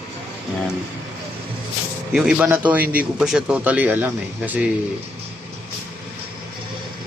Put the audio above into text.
Yan. Yung iba na to, hindi ko pa siya totally alam eh. Kasi